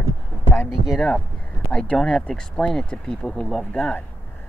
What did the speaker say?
Time to get up. I don't have to explain it to people who love God.